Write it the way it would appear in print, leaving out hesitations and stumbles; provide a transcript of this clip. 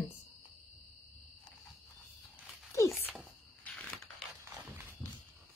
These.